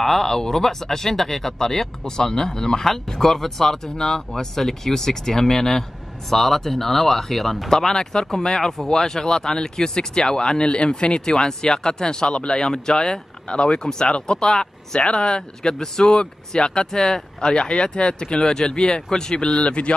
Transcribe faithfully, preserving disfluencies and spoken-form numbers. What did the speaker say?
أو ربع عشرين دقيقة الطريق وصلنا للمحل. الكورفت صارت هنا، وهسه ال Q ستين همينه صارت هنا وأخيرا. طبعا اكثركم ما يعرفوا هواي شغلات عن ال Q ستين أو عن الانفينيتي وعن سياقتها. ان شاء الله بالأيام الجاية اراويكم سعر القطع، سعرها إيش قد بالسوق، سياقتها، اريحيتها، التكنولوجيا اللي بيها، كل شيء بالفيديو.